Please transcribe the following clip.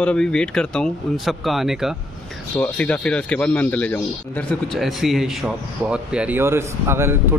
और अभी वेट करता हूँ उन सब का आने का, तो सीधा फिर उसके बाद मैं अंदर ले जाऊँगा। अंदर से कुछ ऐसी है शॉप, बहुत प्यारी। और अगर थोड़ी